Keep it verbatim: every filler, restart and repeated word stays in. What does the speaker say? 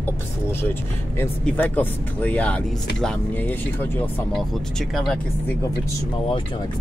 Obsłużyć. Więc Iveco Stralis dla mnie, jeśli chodzi o samochód, ciekawe, jak jest z jego wytrzymałością.